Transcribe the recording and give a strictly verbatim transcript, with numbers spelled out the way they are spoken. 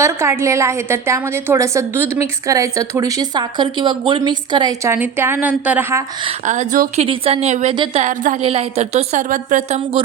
गर काढलेला आहे तर त्यामध्ये थोडंसं दूध मिक्स करायचं, थोडीशी साखर किंवा गूळ मिक्स करायचा आणि त्यानंतर हा जो खिरीचा नैवेद्य तयार झालेला आहे तर तो सर्वात प्रथम गुरु.